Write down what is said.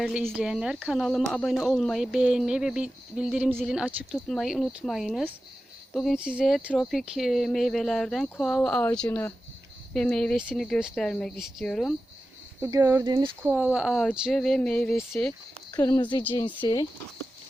Değerli izleyenler, kanalıma abone olmayı, beğenmeyi ve bildirim zilini açık tutmayı unutmayınız. Bugün size tropik meyvelerden guava ağacını ve meyvesini göstermek istiyorum. Bu gördüğümüz guava ağacı ve meyvesi, kırmızı cinsi.